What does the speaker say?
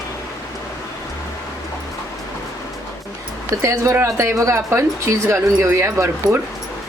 तर त्याचबरोबर आता हे बघा, आपण चीज घालून घेऊया भरपूर.